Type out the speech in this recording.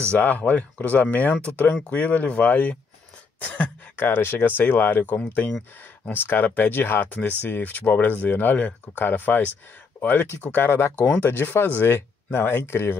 Bizarro, olha, cruzamento tranquilo, ele vai. Cara, chega a ser hilário como tem uns caras pé de rato nesse futebol brasileiro, né? Olha o que o cara faz. Olha o que que o cara dá conta de fazer. Não, é incrível.